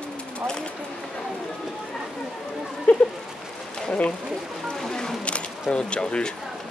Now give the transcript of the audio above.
他用脚去。